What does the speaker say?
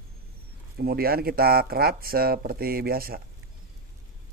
Kemudian kita kerat seperti biasa.